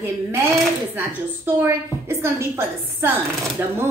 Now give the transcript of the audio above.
Get mad. It's not your story. It's going to be for the sun, the moon.